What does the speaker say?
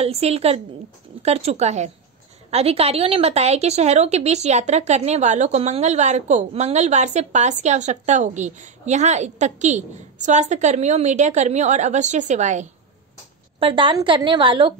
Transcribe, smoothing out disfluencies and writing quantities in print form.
Seal कर चुका है। अधिकारियों ने बताया कि शहरों के बीच यात्रा करने वालों को मंगलवार से पास की आवश्यकता होगी। यहां तक कि स्वास्थ्य कर्मियों, मीडिया कर्मियों और आवश्यक सेवाएं प्रदान करने वालों।